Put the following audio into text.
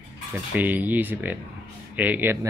เป็นปี 21 AXS.